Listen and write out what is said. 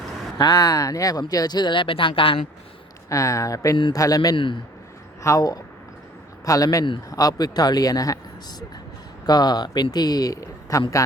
เนี่ยผมเจอชื่อแล้วเป็นทางการ เป็น Parliament House Parliament of Victoria นะฮะ ก็เป็นที่ทำการ